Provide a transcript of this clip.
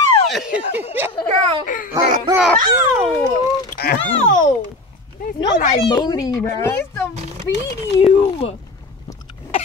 Girl. No. No. They smell like booty, bro. Needs to feed you.